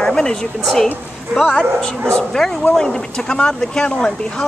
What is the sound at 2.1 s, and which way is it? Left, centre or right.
Speech, centre.